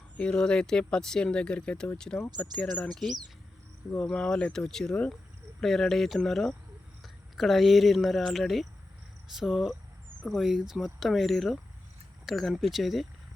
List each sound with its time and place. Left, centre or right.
0.2 s speech: centre